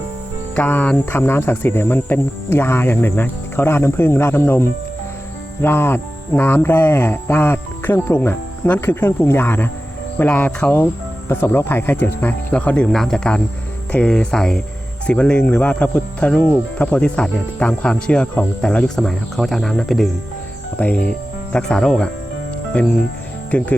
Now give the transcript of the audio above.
การทำน้ำศักดิ์สิทธิ์เนี่ยมันเป็นยาอย่างหนึ่งนะเขาราดน้ำผึ้งราดน้ำนม ราดน้ำแร่ราดเครื่องปรุงอ่ะนั่นคือเครื่องปรุงยานะเวลาเขาประสบโรคภัยไข้เจ็บใช่ไหมแล้วเขาดื่มน้ำจากการเทใส่ศิวลึงหรือว่าพระพุทธรูปพระโพธิสัตว์เนี่ยตามความเชื่อของแต่ละยุคสมัยนะครับเขาจะเอาน้ำนั้นไปดื่มเอาไปรักษาโรคอ่ะ เป็นกึ่ง